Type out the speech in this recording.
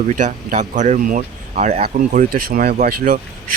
ছবিটা ডাকঘরের মোড়। আর এখন ঘড়িতে সময় বয়স হলো।